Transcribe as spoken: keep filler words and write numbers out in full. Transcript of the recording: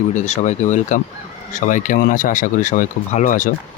ভিডিওতে সবাইকে welcome. সবাই কেমন আছো? আশা করি সবাই খুব ভালো আছো।